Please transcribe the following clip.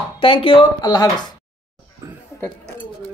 Thank you, Allah Hafez.